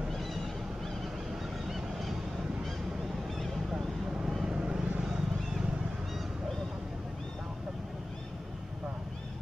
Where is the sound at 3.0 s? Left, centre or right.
Centre.